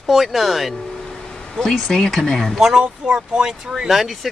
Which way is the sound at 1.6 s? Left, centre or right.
Centre.